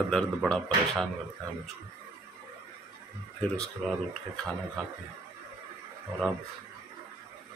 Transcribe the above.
दर्द बड़ा परेशान करता है मुझको। फिर उसके बाद उठ के खाना खा के और अब।